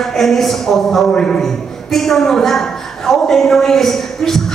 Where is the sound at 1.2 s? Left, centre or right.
Centre.